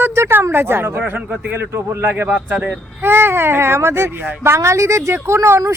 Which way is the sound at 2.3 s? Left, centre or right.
Centre.